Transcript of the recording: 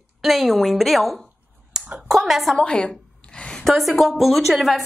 Nenhum embrião, começa a morrer. Então esse corpo lúteo ele vai